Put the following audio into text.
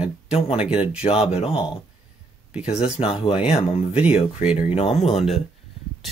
I don't want to get a job at all because that's not who I am. I'm a video creator. You know, I'm willing to